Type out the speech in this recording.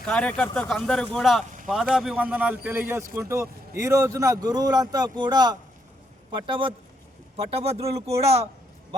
కార్యకర్తకు అందరూ కూడా పాదాభివందనాలు తెలియజేసుకుంటూ ఈ రోజున గురువులంతా కూడా పట్టభద్రులు కూడా.